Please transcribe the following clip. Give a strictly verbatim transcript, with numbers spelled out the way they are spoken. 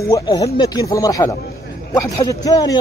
هو اهم ما كاين في المرحلة. واحد الحاجة الثانية.